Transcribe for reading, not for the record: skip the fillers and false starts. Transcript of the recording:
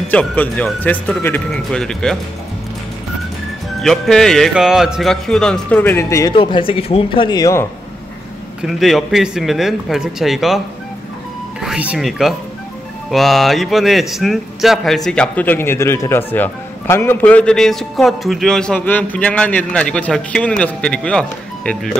진짜 없거든요. 제 스트로베리 펭귄 보여드릴까요? 옆에 얘가 제가 키우던 스트로베리인데 얘도 발색이 좋은 편이에요. 근데 옆에 있으면은 발색 차이가 보이십니까? 와, 이번에 진짜 발색이 압도적인 애들을 데려왔어요. 방금 보여드린 수컷 두 녀석은 분양한 애들은 아니고 제가 키우는 녀석들이고요. 애들도.